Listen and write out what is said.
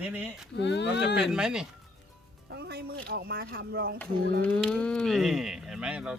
นี่เราจะเป็นไหมนี่ ต้องให้มืดออกมาทำรองโชว์แล้ว นี่เห็นไหมเรา